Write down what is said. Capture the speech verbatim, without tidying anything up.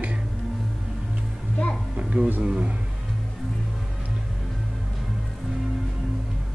Good. That goes in the.